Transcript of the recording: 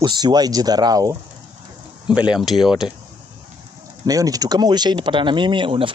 Usiwahi jidharau mbele ya mtu yeyote. Na hiyo ni kitu kama ulishaipatana na mimi.